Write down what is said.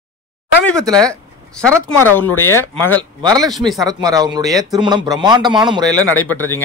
சமீபத்தில் சரத்குமார் அவர்களுடைய மகள் வரலட்சுமி சரத்குமார் அவர்களுடைய திருமணம் பிரம்மாண்டமான முறையில் நடைபெற்றதுங்க.